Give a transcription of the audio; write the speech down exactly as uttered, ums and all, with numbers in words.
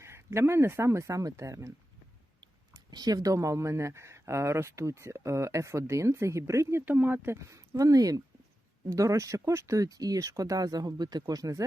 Для мене саме-саме термін. Ще вдома у мене ростуть еф один, це гібридні томати. Вони дорожче коштують і шкода загубити кожне зерно.